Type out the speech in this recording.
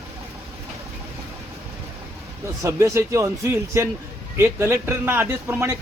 તો સભ્ય સચિવ અંશુ હિલસેન એ કલેક્ટરના આદેશ પ્રમાણે.